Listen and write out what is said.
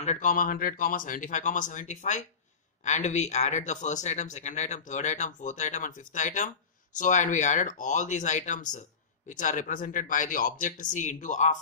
100 comma 100 comma 75 comma 75, and we added the first item, second item, third item, fourth item and fifth item. So and we added all these items which are represented by the object C into our